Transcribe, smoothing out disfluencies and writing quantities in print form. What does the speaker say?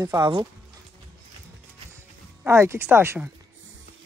Por favor. Aí, o que que você tá achando?